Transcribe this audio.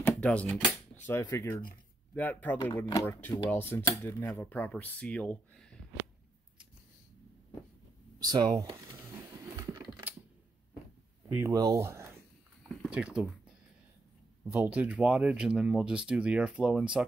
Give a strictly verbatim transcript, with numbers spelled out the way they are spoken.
doesn't. So I figured that probably wouldn't work too well since it didn't have a proper seal. So we will take the voltage wattage and then we'll just do the airflow and suction.